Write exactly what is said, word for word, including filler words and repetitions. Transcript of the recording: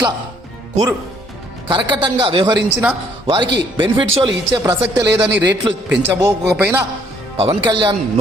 కురు కర్కటంగా వ్యవహరించిన వారికి బెనిఫిట్ షోలు ఇచ్చే ప్రసక్తే లేదని, రేట్లు పెంచబోకపోయినా పవన్ కళ్యాణ్.